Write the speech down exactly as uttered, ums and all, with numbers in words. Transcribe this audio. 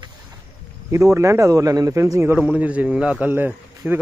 இது ஒரு லேண்டு, அது ஒரு லேண்ட். இந்த ஃபென்சிங் இதோட முடிஞ்சிருச்சு இல்லைங்களா கல். இதுக்கு.